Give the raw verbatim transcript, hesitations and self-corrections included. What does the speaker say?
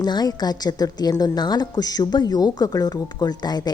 ವಿನಾಯಕ ಚತುರ್ಥಿಯಂದು ನಾಲ್ಕು ಶುಭ ಯೋಗಗಳು ರೂಪುಗೊಳ್ತಾ ಇದೆ.